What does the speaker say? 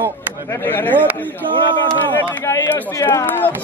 Réplica, réplica. Una pedazo de réplica ahí, hostia.